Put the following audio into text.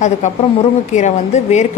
அதுக்கப்புறம் முருங்கைக்கீரை வந்து வேர்.